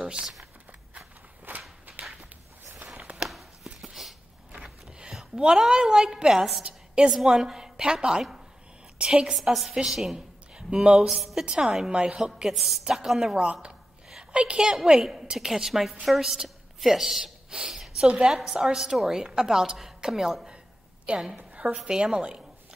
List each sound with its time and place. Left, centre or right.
0.0 s speech: right
1.5 s whip: right
1.9 s a sound: right
3.3 s chopping: centre
4.6 s a sound: centre
5.1 s a woman's voice: centre
9.3 s a woman's voice: centre
10.1 s a woman's voice: centre
11.9 s a woman's voice: right
12.4 s a woman's voice: centre
13.5 s a woman's voice: right; by 18.0 s centre
18.0 s a woman's voice: centre
21.4 s a sound: right
21.8 s a woman's voice: centre